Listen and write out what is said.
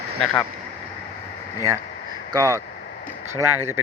นะครับ นี่ฮะก็ ข้างล่างก็จะเป็น